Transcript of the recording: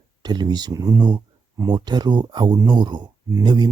ټلویزیونونو، موټرو او نورو نوي.